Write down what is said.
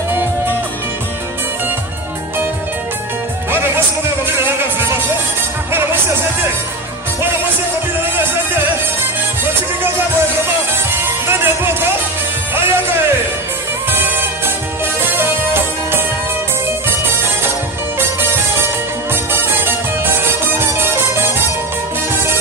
Mwana mwasi moko ya kobina nanga vraiment ko. Mwana mwasi aza te. Mwana mwasi ya kobina nanga aza te. Batiki kaka boye vraiment. Nani yango ko? Ayaka ye.